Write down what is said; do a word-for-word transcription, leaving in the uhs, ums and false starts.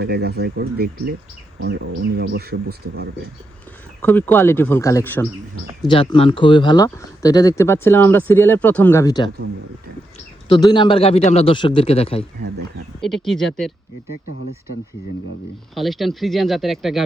জায়গায় যাচাই করে দেখলে উনি- উনি অবশ্যই বুঝতে পারবে। খুবই কোয়ালিটিফুল কালেকশন, জাতমান খুবই ভালো। তো এটা দেখতে পাচ্ছিলাম আমরা সিরিয়ালের প্রথম গাভীটা। প্রথম গাভীটা। তো দুই নাম্বার গাভীটা আমরা দর্শকদেরকে দেখাই। হ্যাঁ, দেখান। এটা কি জাতের? এটা একটা হলস্টাইন ফ্রিজিয়ান গাভী। হলস্টাইন ফ্রিজিয়ান জাতের একটা গাভী।